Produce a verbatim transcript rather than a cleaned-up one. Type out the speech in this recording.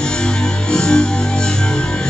(no speech)